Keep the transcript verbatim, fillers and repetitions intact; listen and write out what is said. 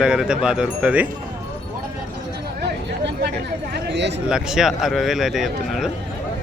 దగ్గర అయితే బాగా దొరుకుతుంది. లక్ష అరవై వేలు అయితే చెప్తున్నాడు.